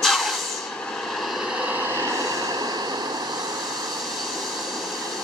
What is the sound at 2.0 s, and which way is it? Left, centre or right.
Vehicle, right.